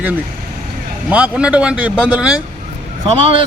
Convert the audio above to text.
జరిగింది. మాకున్నటువంటి ఇబ్బందులని సమావేశ.